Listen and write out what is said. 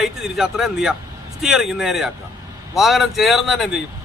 Right തിരിച്ച് അത്രയും എന്ത് ചെയ്യുക, സ്റ്റിയറിംഗ് നേരെയാക്കുക. വാഹനം ചേർന്ന് തന്നെ എന്ത് ചെയ്യും?